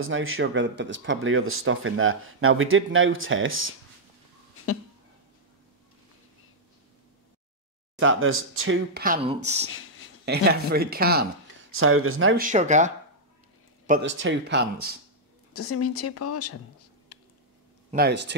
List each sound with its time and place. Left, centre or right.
0.0 s speech: right
8.0 s speech: right
9.7 s a sound: left
10.2 s speech: right
12.4 s speech: centre
15.5 s speech: left
17.9 s speech: right